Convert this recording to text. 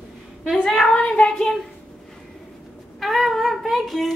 And he's like, I want it bacon. I want bacon.